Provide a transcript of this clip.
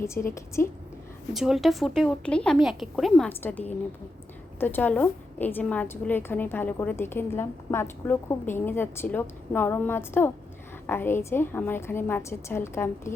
ভেজে রেখেছি। ঝোলটা ফুটে উঠলেই আমি এক এক করে মাছটা দিয়ে নেব। তো চলো, এই যে মাছগুলো এখানে ভালো করে দেখে নিলাম। মাছগুলো খুব ভেঙে যাচ্ছিলো, নরম মাছ তো। আর এই যে আমার এখানে মাছের ঝাল কমপ্লিট।